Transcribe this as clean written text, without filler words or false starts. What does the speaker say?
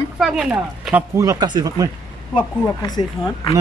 Sa gen la? M ap kouri, m ap kase vant mwen. W ap kouri, w ap kase vant?